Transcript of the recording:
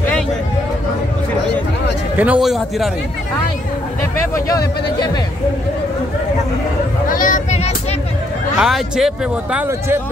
Que no voy a tirar ahí. Ay, después voy yo, después del Chepe. No le va a pegar Chepe. Ay, Chepe, botalo, Chepe.